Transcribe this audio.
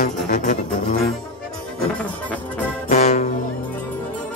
(no speech)